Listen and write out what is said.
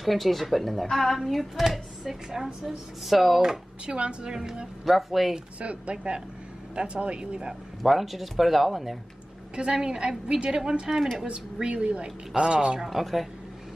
Cream cheese you're putting in there? You put 6 ounces. So 2 ounces are going to be left. Roughly. So like that. That's all that you leave out. Why don't you just put it all in there? Because I mean, we did it one time and it was really like, it was too strong. Okay.